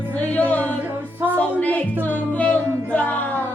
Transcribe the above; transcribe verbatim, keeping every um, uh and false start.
Yazıyor son mektubunda.